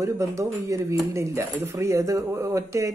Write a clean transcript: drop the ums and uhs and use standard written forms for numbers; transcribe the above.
ഒരു ബന്ധവും ഈ ഒരു വീലിനില്ല. ഇത് ഫ്രീ, ഇത് ഒറ്റയായിട്ട്.